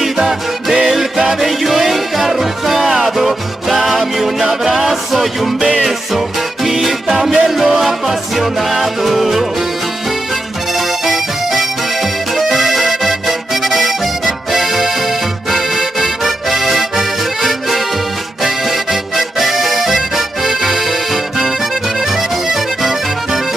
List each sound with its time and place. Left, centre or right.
0.0 s music: centre
5.6 s music: centre
11.1 s accordion: centre
22.1 s music: centre